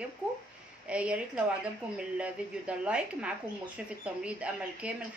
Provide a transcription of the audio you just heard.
يعجبكم. يا ريت لو عجبكم الفيديو ده like. معاكم مشرفة تمريض أمل كامل.